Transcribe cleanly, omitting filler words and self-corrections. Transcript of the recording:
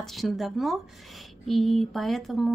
Достаточно давно, и поэтому.